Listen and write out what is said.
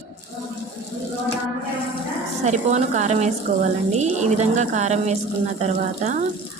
సరిపోను కారం వేసుకోవాలండి. ఈ విధంగా కారం వేసుకున్న తర్వాత.